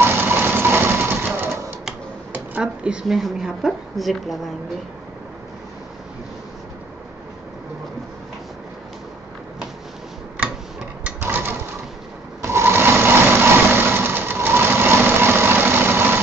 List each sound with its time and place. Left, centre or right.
0.0 s vehicle: right
2.6 s a woman's voice: centre
11.1 s a sound: right
12.4 s sewing machine: right